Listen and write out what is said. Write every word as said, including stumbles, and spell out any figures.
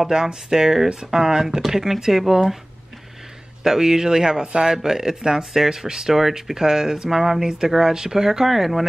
Downstairs on the picnic table that we usually have outside, but it's downstairs for storage because my mom needs the garage to put her car in when